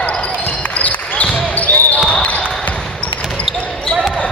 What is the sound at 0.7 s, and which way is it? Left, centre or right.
Basketball bounce, left.